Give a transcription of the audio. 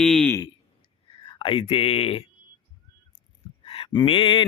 అయితే మే.